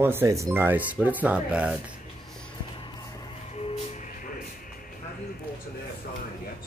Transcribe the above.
Want to say it's nice, but it's not bad. Have you bought an air fryer yet?